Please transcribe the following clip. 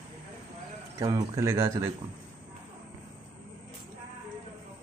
কেমন মুখে লেগে আছে দেখুন।